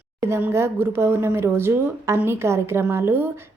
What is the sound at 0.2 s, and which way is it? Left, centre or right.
A woman's voice, right.